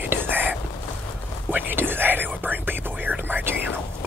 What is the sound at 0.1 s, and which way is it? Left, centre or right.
Whispering, right.